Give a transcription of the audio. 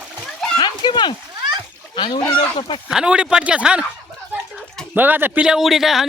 हाण की मग आणि उडी लवकर पटकन. हान उडी पटक्यास हान. बघ आता पिल्या उडी काय हान.